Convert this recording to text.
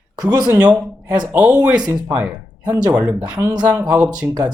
그것은요, has always inspired. 현재 완료입니다. 항상 과거 지금까지.